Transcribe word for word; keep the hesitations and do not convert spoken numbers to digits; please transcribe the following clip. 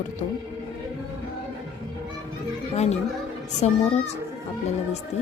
करतो आणि समोरच आपल्याला दिसते.